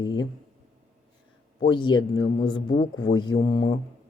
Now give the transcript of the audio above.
Поєднуємо з буквою М.